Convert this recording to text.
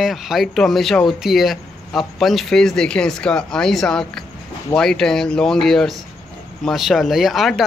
Height तो हमेशा होती है। आप पंच फेस देखें इसका, आइस आँख वाइट है, लॉन्ग ईयर्स, माशाअल्लाह। ये 8।